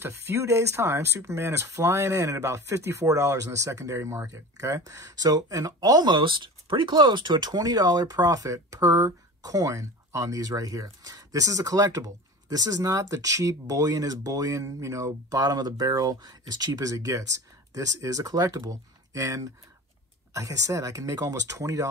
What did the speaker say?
A few days' time, Superman is flying in at about $54 in the secondary market, okay? So, and almost pretty close to a $20 profit per coin on these right here. This is a collectible. This is not the cheap bullion is bullion, you know, bottom of the barrel, as cheap as it gets. This is a collectible. And like I said, I can make almost $20.